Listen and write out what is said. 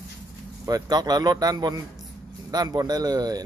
เปิดก๊อกแล้วลดด้านบนได้เลย